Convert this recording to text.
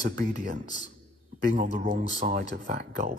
Disobedience, being on the wrong side of that gulf.